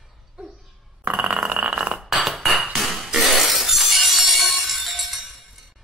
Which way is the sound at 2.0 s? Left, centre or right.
Centre.